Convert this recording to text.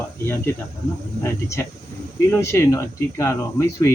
အရန်ဖြစ်တာပေါ့နော်။အဲဒီချက်ပြီးလို့ရှိရင်တော့အဓိကတော့မိတ်ဆွေ။